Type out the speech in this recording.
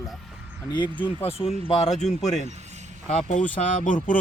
आणि 1 जूनपासून 12 जूनपर्यंत हा पाऊस हा भरपूर.